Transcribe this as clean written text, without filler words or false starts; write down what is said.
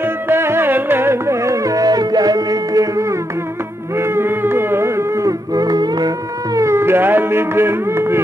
జాలి.